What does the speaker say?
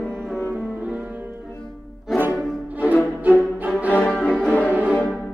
(no speech)